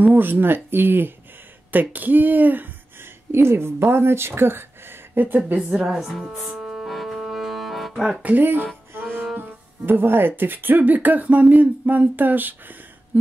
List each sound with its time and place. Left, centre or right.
0.0 s speech: right
3.3 s speech: right
4.4 s a sound: right
5.9 s speech: centre
6.6 s music: centre
7.9 s speech: centre
8.2 s speech: right